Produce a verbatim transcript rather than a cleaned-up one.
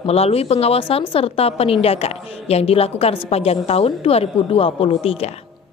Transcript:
melalui pengawasan serta penindakan yang dilakukan sepanjang tahun dua ribu dua puluh tiga.